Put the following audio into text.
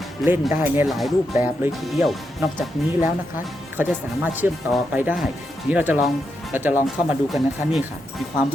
เล่นได้ในหลายรูปแบบเลยทีเดียว นอกจากนี้แล้วนะคะ เขาจะสามารถเชื่อมต่อไปได้ ทีนี้เราจะลองเข้ามาดูกันนะคะนี่ค่ะ มีความ